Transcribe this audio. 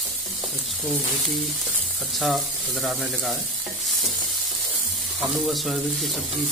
इसको बहुत ही अच्छा कलर आने लगा है। आलू और सोयाबीन की सब्जी।